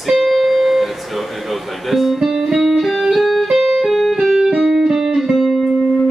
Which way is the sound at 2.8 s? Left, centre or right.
Centre.